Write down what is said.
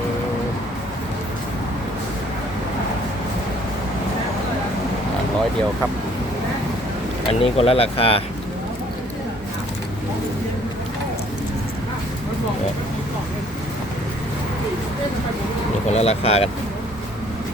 100เดียวครับ อันนี้คนละราคา นี่คนละราคากัน